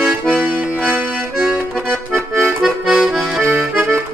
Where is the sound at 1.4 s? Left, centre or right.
Right.